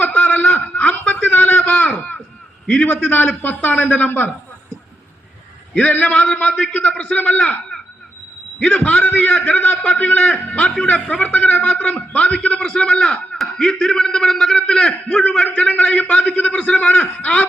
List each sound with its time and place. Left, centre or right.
0.0 s a sound: left
2.6 s a man's voice: left
5.7 s a man's voice: left
8.6 s a man's voice: left
12.4 s a man's voice: centre